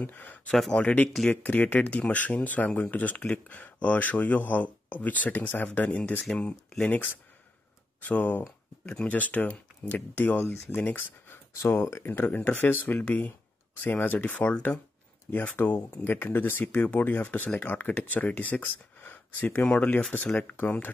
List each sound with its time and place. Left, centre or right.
0.0 s speech: left
0.5 s speech: centre
8.0 s speech: centre
10.4 s speech: left
10.8 s speech: left
11.6 s speech: left